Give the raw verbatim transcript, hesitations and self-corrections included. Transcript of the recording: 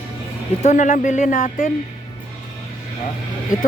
Ito na lang bilhin natin. Ha? Ito.